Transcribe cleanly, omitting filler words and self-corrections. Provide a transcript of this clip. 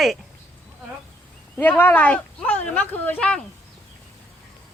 เรียกว่าอะไร มะอือหรือมะคือช่าง